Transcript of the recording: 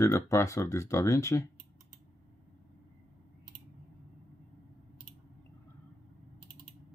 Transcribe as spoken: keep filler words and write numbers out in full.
The password is DaVinci.